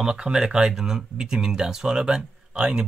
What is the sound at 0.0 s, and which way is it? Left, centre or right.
Speech, centre.